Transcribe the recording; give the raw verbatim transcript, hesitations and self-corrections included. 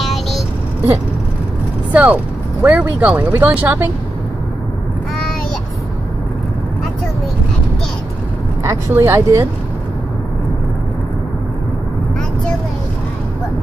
So, where are we going? Are we going shopping? Uh, yes. Actually, I did. Actually, I did? Actually, I